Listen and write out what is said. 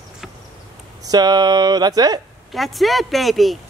So that's it? That's it, baby.